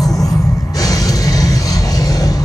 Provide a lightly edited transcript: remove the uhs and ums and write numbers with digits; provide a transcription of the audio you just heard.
Chor.